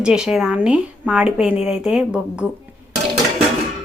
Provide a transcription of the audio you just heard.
చేసేదాన్ని. మాడిపోయింది ఇదైతే బొగ్గు.